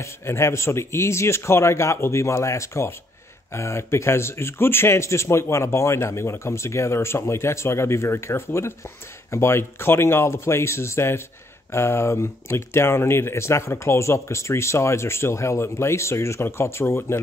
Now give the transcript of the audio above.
And have it so the easiest cut I got will be my last cut. Because there's a good chance this might want to bind on me when it comes together or something like that. So I got to be very careful with it. And by cutting all the places that like down underneath it, it's not going to close up because three sides are still held in place. So you're just going to cut through it and